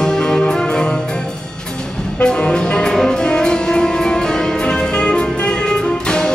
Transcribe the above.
(no speech)